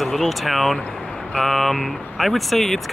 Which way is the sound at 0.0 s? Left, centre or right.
Centre.